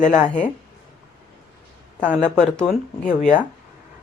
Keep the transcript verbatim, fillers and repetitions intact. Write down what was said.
आहे, चांगलं परतून घेऊया.